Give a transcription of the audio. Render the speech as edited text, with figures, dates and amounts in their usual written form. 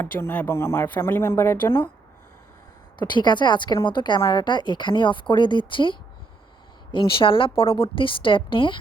জন্য এবং আমার ফ্যামিলি মেম্বারের জন্য। তো ঠিক আছে, আজকের মতো ক্যামেরাটা এখানেই অফ করে দিচ্ছি। ইনশাল্লাহ পরবর্তী স্টেপ নিয়ে।